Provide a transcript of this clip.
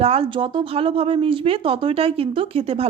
ডাল যত ভালোভাবে মিশবে ততটাই কিন্তু খেতে ভালো।